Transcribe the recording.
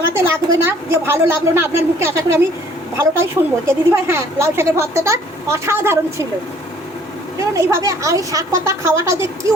জানাতে লাগবে না যে ভালো লাগলো না, আপনার মুখে আশা করি আমি ভালোটাই শুনবো যে দিদিভাই হ্যাঁ লাউ শাকের ভর্তাটা অসাধারণ ছিল। চলুন এইভাবে আর এই শাক পাতা খাওয়াটা যে কী।